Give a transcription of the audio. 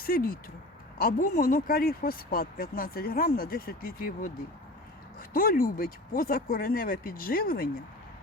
Селітру або монокалійфосфат 15 грам на 10 літрів води. Хто любить позакореневе підживлення,